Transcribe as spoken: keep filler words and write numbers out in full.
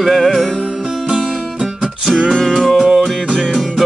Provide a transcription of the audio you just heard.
れ。中央に陣。